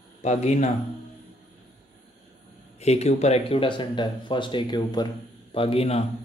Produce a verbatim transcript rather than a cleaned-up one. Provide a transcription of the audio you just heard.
पागिना, ए के ऊपर acute accent है, फर्स्ट ए के ऊपर, पागिना।